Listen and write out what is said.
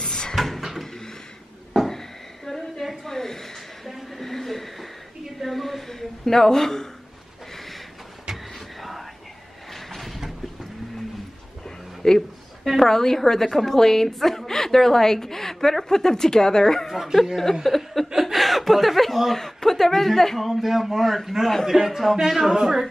Go to their toilet. Ben can use it. He can demo it for you. No. They probably heard the complaints. They're like, better put them together. Fuck yeah. Put them in the calm down, Mark. No, they got to tell him to shut up.